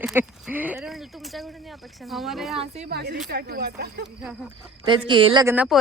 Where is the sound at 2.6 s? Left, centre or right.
Right.